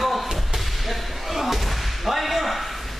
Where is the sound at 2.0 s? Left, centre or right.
Centre.